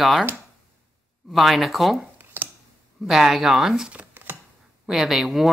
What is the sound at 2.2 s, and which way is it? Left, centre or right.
Finger snapping, right.